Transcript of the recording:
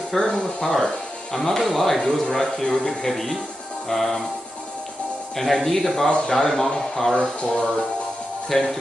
Fair amount of power. I'm not gonna lie, those are actually a little bit heavy. And I need about that amount of power for 10 to